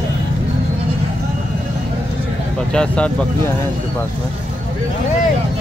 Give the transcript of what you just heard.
50-60 बकरियां हैं इनके पास में।